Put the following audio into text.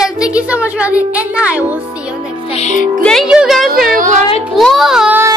Thank you so much for watching, and I will see you next time. Thank you guys for watching. Bye.